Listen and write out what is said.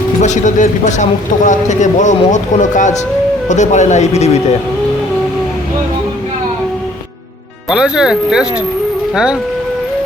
পিপাসিতদের পিপাসা মুক্ত করার থেকে বড় মহৎ কোনো কাজ হতে পারে না এই পৃথিবীতে। ভালো হয়েছে টেস্ট? হ্যাঁ।